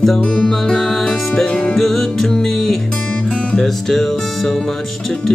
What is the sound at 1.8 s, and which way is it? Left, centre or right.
Music, centre.